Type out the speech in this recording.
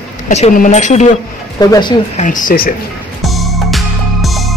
I see you in my next video. God bless you and stay safe.